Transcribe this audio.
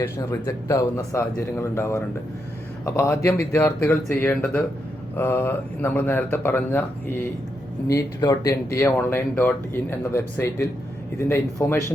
Reject ആവുന്ന സാഹചര്യങ്ങൾ ഉണ്ടാവാറുണ്ട്. അപ്പോൾ ആദ്യം വിദ്യാർത്ഥികൾ ചെയ്യേണ്ടത്, നമ്മൾ നേരത്തെ പറഞ്ഞ ഈ neet.ntaonline.in എന്ന വെബ്സൈറ്റിൽ ഇതിന്റെ ഇൻഫർമേഷൻ.